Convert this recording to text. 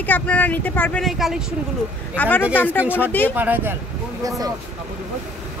আপনারা নিতে পারবেন এই কালেকশনগুলো। আবারও দামটা বলে দিই, পাঠায় দেন, ঠিক আছে।